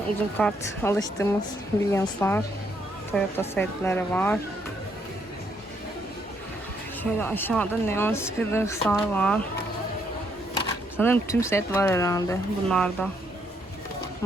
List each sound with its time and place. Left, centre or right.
0.3 s speech: centre
7.0 s speech: centre
10.9 s speech: centre